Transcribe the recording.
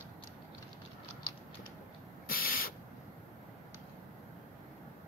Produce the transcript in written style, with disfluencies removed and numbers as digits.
(no speech)